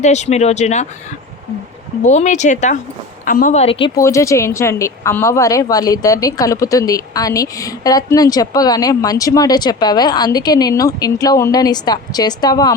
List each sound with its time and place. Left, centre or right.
0.0 s speech: left
2.0 s a woman's voice: left